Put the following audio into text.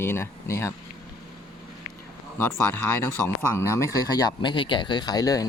นี้นะนี่ครับ น็อตฝาท้ายทั้งสองฝั่งนะไม่เคยขยับไม่เคยแกะเคยไขเลย